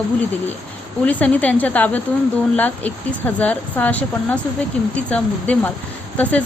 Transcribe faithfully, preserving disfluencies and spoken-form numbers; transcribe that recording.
कबुली दिली आहे. पोलिसांनी त्यांच्या ताब्यातून दोन लाख एकतीस हजार सहाशे पन्नास रुपये किमतीचा मुद्देमाल तसेच.